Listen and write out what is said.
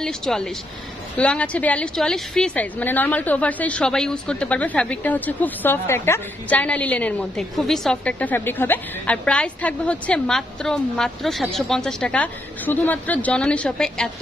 44 long আছে, 42 44, free size, মানে normal to over size সবাই ইউজ করতে পারবে। ফ্যাব্রিকটা হচ্ছে খুব সফট একটা চায়না লিলেনের মধ্যে, খুবই সফট একটা ফ্যাব্রিক হবে। আর প্রাইস থাকবে হচ্ছে মাত্র মাত্র 750 টাকা। শুধুমাত্র জননী শপে এত।